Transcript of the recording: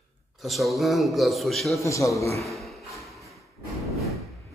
Tashalgan, gaz toshlar tashalgan.